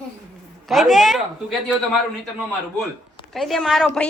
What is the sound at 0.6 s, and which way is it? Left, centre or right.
Speech, centre.